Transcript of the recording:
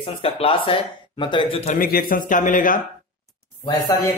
का क्लास है, मतलब एक्सोथर्मिक रिएक्शंस क्या मिलेगा, वैसा।